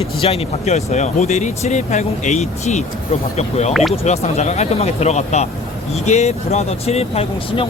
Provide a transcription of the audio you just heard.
디자인이 바뀌어 있어요. 모델이 7180AT로 바뀌었고요. 그리고 조작상자가 깔끔하게 들어갔다. 이게 브라더 7180 신형.